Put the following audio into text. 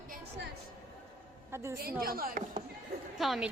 Gençler. Hadi ısınalım. Gencolar. Tamam.